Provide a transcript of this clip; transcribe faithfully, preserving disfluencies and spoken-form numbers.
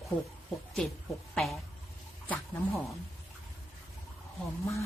หก หกเจ็ด หกแปด จากน้ำหอม หอมมาก